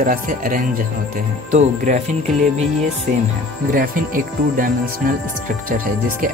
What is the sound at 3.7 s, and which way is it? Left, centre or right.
Speech, right.